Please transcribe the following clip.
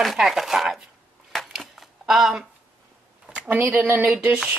One pack of 5. I needed a new dish.